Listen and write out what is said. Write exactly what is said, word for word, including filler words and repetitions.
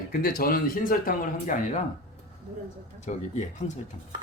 근데 저는 흰 설탕을 한 게 아니라 노란 설탕. 저기 예, 황설탕.